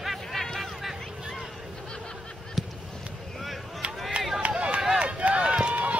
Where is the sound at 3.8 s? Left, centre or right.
Right.